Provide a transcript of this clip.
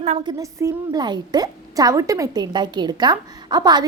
നമുക്കിന്ന് സിമ്പിളായിട്ട് ചവിട്ടുമെത്ത ഉണ്ടാക്കിയെടുക്കാം. അപ്പോൾ.